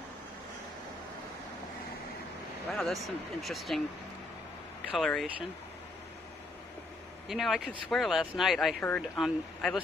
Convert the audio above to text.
Wow, that's some interesting coloration. You know, I could swear last night I heard I listened.